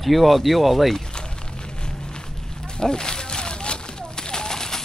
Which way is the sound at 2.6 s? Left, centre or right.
Left.